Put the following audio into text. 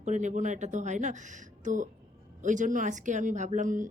করে নেবো না, এটা তো হয় না। তো ওই জন্য আজকে আমি ভাবলাম।